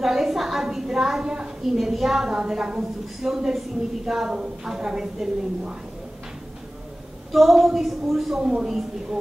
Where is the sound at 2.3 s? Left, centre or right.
Centre.